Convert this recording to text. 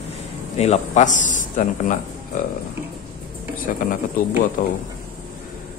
Ini lepas dan kena, bisa kena ke tubuh atau.